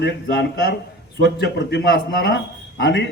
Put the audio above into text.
एक जाणकार, स्वच्छ प्रतिमा असणारा आणि.